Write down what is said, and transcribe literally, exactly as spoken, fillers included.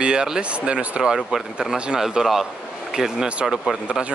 Olvidarles de nuestro aeropuerto internacional El Dorado, que es nuestro aeropuerto internacional.